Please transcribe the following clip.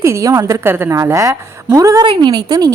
திதியும் வந்திருக்கிறதுனால முருகரை நினைத்து நீங்க